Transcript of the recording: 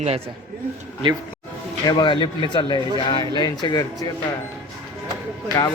जायचं लिफ्ट. हे बघा, लिफ्टने चाललंय. ह्याच्या आईला यांच्या घरचे आता का.